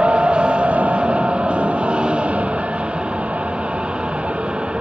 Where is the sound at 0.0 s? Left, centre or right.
Right.